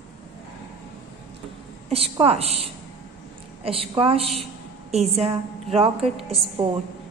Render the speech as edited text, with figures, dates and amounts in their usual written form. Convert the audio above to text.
Squash. Squash is a racket sport.